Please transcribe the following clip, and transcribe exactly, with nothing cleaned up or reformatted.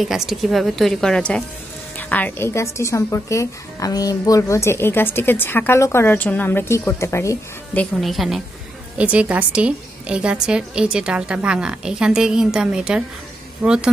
এই গাছটি কিভাবে তৈরি করা যায়। আর এই গাছটি সম্পর্কে আমি বলবো যে এই গাছটিকে ঝাঁকালো করার জন্য আমরা কি করতে পারি। দেখুন এখানে এই যে গাছটি, এই গাছের এই যে ডালটা ভাঙা, এখান থেকে কিন্তু আমি এটার প্রথম।